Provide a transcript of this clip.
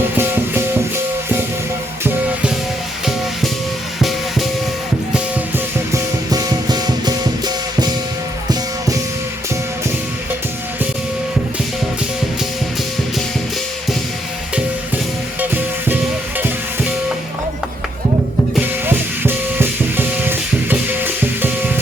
(no speech)